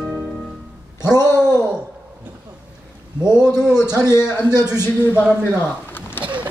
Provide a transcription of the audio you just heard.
바로 모두 자리에 앉아 주시기 바랍니다.